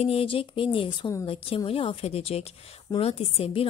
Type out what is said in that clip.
Deneyecek ve Nil sonunda Kemal'i affedecek. Murat ise bir